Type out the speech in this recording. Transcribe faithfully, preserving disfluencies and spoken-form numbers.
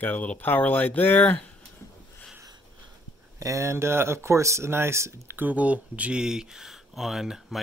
Got a little power light there. And uh, of course, a nice Google G on my